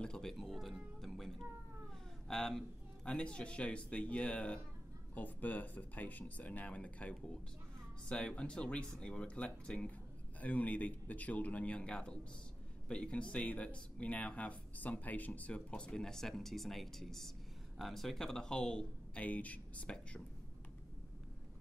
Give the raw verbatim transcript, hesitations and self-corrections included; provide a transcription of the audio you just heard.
Little bit more than, than women. Um, and this just shows the year of birth of patients that are now in the cohort. So until recently we were collecting only the, the children and young adults, but you can see that we now have some patients who are possibly in their seventies and eighties. Um, so we cover the whole age spectrum.